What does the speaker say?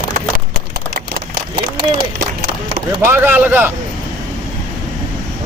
ఎన్ని విభాగాలుగా.